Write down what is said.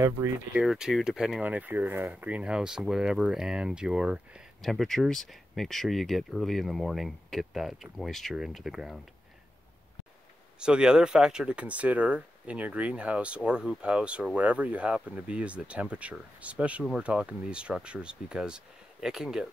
Every day or two, depending on if you're in a greenhouse and whatever and your temperatures, make sure you get early in the morning, get that moisture into the ground. So the other factor to consider in your greenhouse or hoophouse or wherever you happen to be is the temperature, especially when we're talking these structures, because it can get